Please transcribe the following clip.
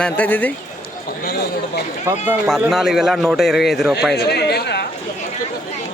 ఎంత ఇది? 14,125 రూపాయలు.